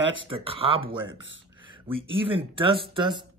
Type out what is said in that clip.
Catch the cobwebs. We even dust.